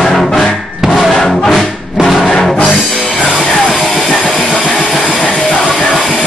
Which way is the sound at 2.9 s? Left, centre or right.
Centre.